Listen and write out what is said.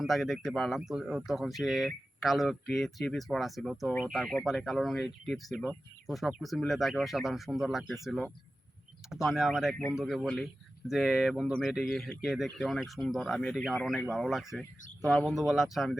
তাকে দেখতে পারলাম। তো তখন সে কালো একটি থ্রি পিস পরা ছিল, তো তার কপালে কালো রঙের টিপ ছিল। তো সব কিছু মিলে তাকে অসাধারণ সুন্দর লাগতেছিল। তো আমি আমার এক বন্ধুকে বলি যে, বন্ধু, মেয়েটিকে দেখতে অনেক সুন্দর আর মেয়েটিকে আমার অনেক ভালো লাগছে। তো আমার বন্ধু বলে, আচ্ছা আমি।